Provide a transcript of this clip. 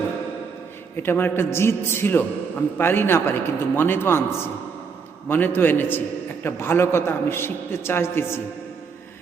এটা আমার একটা জিদ ছিল, আমি পারি না পারি, কিন্তু মনে তো আনছি, মনে তো এনেছি, একটা ভালো কথা আমি শিখতে চাইতেছি।